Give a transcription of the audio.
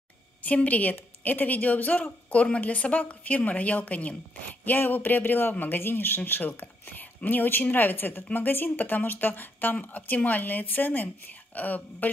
Всем привет! Это видеообзор корма для собак фирмы Royal Canin. Я его приобрела в магазине Шиншилка. Мне очень нравится этот магазин, потому что там оптимальные цены,